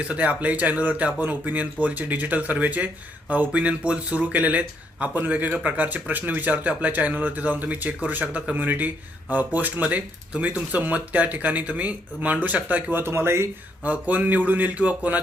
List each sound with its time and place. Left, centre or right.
0.1 s speech: centre
13.8 s speech: centre